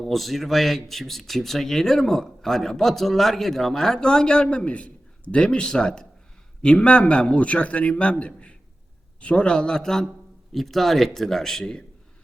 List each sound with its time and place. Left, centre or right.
0.0 s a man's voice: centre